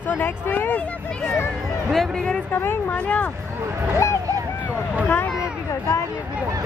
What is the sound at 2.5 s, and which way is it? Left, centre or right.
Speech, left.